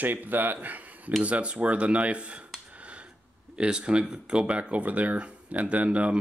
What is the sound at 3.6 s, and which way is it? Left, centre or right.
Speech, centre.